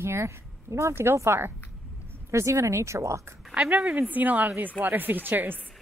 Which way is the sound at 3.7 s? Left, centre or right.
Right.